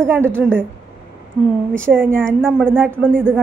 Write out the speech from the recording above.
കണ്ടിട്ടുണ്ട്. പക്ഷേ ഞാൻ നമ്മുടെ നാട്ടിലൊന്നും ഇത്.